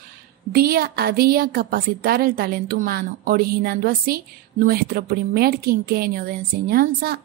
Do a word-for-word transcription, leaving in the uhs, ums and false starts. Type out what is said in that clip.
Día a día capacitar el talento humano, originando así nuestro primer quinquenio de enseñanza.